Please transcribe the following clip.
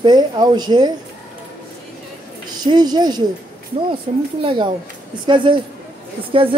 P, A, O, G, X, G, G. Nossa, muito legal. Isso quer dizer.